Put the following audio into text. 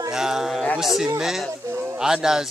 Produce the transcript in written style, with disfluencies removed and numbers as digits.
Busime, others.